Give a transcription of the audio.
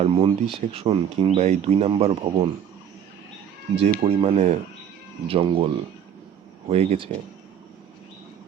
আর মন্দির সেকশন কিংবা এই 2 নাম্বার ভবন যে পরিমাণে জঙ্গল হয়ে গেছে।